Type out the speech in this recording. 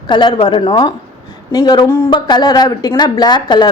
Colour வரணும். நீங்கள் ரொம்ப கலராக விட்டிங்கன்னா பிளாக் கலர்.